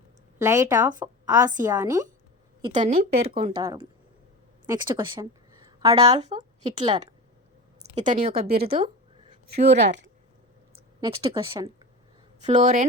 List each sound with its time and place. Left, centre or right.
0.3 s a woman's voice: centre
8.0 s speech: right
11.0 s a woman's voice: centre